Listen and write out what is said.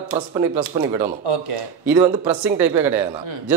Press பண்ணி press பண்ணி விடணும். ஓகே. இது வந்து ப்ரெஸ்ஸிங் டைப்பே கிடையாதுண்ணா.